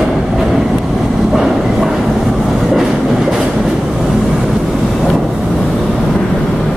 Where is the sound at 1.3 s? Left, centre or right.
Centre.